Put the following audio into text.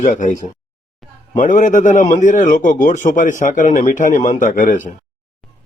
પૂજા થાય છે. માંડવરિયા દાદાના મંદિરે લોકો ગોળ, સોપારી, સાકર અને મીઠાની માનતા કરે છે.